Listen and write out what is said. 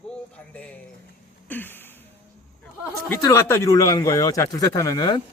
반대. 밑으로 갔다 위로 올라가는 거예요. 자, 둘, 셋 하면은.